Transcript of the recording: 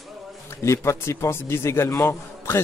Les participants se disent également très